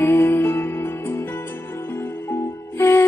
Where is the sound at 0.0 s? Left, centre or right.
Left.